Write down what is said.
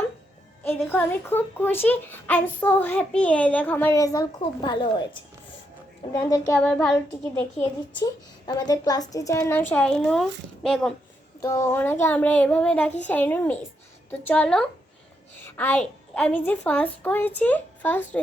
এই দেখো, আমি খুব খুশি, I am so happy. এই দেখো, আমার রেজাল্ট খুব ভালো হয়েছে। আপনাদেরকে আবার ভালো টিকে দেখিয়ে দিচ্ছি। আমাদের ক্লাস টিচারের নাম শাহিনুর বেগম, তো ওনাকে আমরা এভাবে ডাকি, শাহিনুর মিস। তো চলো, আর আমি যে ফার্স্ট করেছি, ফার্স্ট।